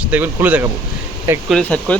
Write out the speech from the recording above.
দেখবেন খুলে দেখাবো, এক করে সাইড করে।